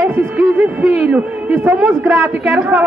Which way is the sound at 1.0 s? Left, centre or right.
Right.